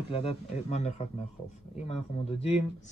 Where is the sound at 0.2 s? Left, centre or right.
Centre.